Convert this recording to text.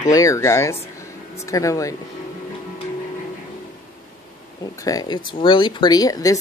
Glare, guys. It's kind of like, okay, it's really pretty. This